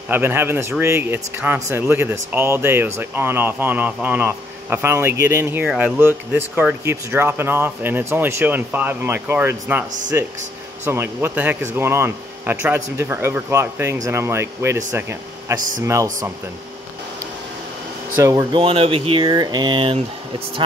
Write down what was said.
I've been having this rig, it's constant. Look at this, all day. It was like on, off, on, off, on, off. I finally get in here, I look, this card keeps dropping off, and it's only showing 5 of my cards, not 6. So I'm like, what the heck is going on? I tried some different overclock things, and I'm like, wait a second, I smell something. So we're going over here, and it's time.